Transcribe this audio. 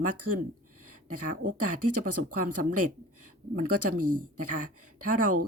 มากขึ้น นะคะ โอกาสที่จะประสบความสำเร็จ มันก็จะมีนะคะ ถ้าเรา